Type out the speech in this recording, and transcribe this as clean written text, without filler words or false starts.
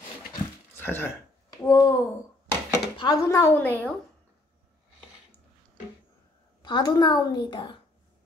살살. 와, 바로 나오네요. 바로 나옵니다.